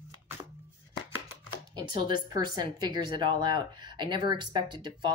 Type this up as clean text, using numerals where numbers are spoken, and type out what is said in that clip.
Until this person figures it all out. I never expected to fall.